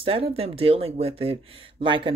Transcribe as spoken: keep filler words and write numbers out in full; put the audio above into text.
Instead of them dealing with it like an